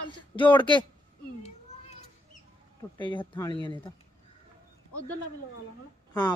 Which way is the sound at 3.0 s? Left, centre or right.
Centre.